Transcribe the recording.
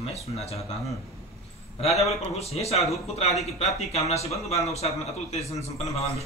मैं सुनना चाहता हूँ। राजा बोले, प्रभु हे साधु, पुत्र आदि की प्राप्ति कामना से बंधु बांधव के साथ में अतुल तेज संपन्न भगवान।